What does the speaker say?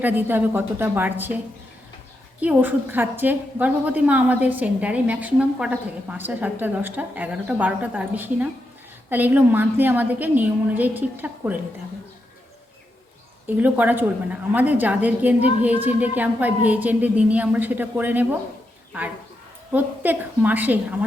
দিতে হবে, কতটা বাড়ছে, কি ওষুধ খাচ্ছে। গর্ভবতী মা আমাদের সেন্টারে ম্যাক্সিমাম কটা থেকে 5টা, 7টা, 10টা, 11টা, 12টা, তার বেশি না। তাহলে এগুলো মান্থলি আমাদেরকে নিয়ম অনুযায়ী ঠিকঠাক করে নিতে হবে। এগুলো করা চলবে না। আমাদের যাদের কেন্দ্রে ভিএইচএনডি ক্যাম্প হয়, ভিএইচএনডি দিনই আমরা সেটা করে নেব। আর প্রত্যেক মাসে আমাদের।